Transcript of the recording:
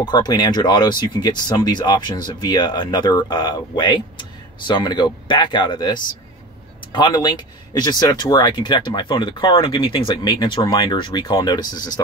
CarPlay and Android Auto, so you can get some of these options via another way. So I'm going to go back out of this. HondaLink is just set up to where I can connect my phone to the car, and it'll give me things like maintenance reminders, recall notices, and stuff.